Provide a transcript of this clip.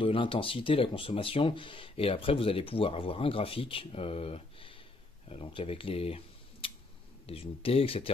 L'intensité, la consommation, et après vous allez pouvoir avoir un graphique donc avec les unités, etc.